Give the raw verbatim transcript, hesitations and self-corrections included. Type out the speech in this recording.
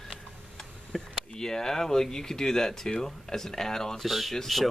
Yeah, well, you could do that too as an add-on purchase. Just show.